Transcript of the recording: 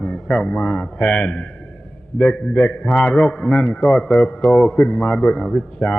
เข้ามาแทน เด็กๆทารกนั่นก็เติบโตขึ้นมาด้วยอวิชชา